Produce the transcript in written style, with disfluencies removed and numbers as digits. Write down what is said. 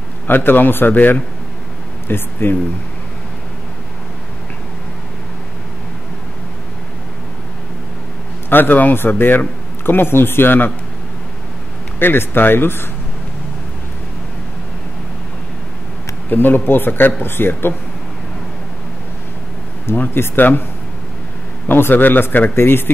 Ahorita vamos a ver cómo funciona el stylus, que no lo puedo sacar, por cierto, ¿no? Aquí está. Vamos a ver las características.